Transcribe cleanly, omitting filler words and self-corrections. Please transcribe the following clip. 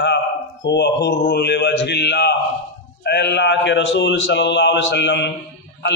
हुवा हुर्रुन लिवजहिल्लाह। अल्लाह के रसूल सल्लल्लाहु अलैहि वसल्लम।